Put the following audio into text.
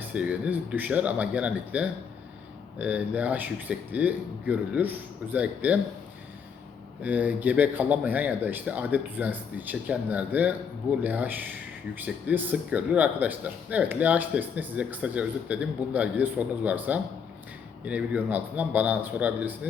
Seviyeniz düşer ama genellikle LH yüksekliği görülür. Özellikle gebe kalamayan ya da işte adet düzensizliği çekenlerde bu LH yüksekliği sık görülür arkadaşlar. Evet, LH testini size kısaca özetledim. Bununla ilgili sorunuz varsa yine videonun altından bana sorabilirsiniz.